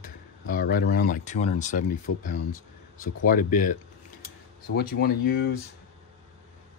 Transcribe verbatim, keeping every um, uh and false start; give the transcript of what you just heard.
Uh, right around like two hundred seventy foot-pounds, so quite a bit. So what you wanna use